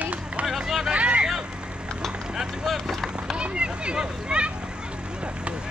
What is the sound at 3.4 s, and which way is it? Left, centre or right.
Speech, right.